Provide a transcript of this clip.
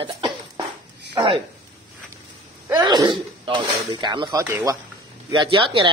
Rồi bị cảm nó khó chịu quá. Gà chết nha.